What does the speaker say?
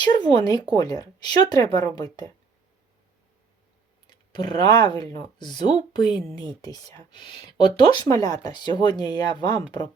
Червоний колір. Що треба робити? Правильно, зупинитися. Отож, малята, сьогодні я вам пропоную.